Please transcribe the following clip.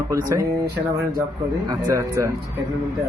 পরিচয়? আমি সেনাবাহিনী জব করি। আচ্ছা, আচ্ছা। ক্যান্টনমেন্টে।